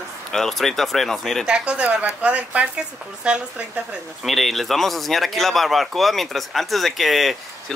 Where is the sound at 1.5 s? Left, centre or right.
Centre.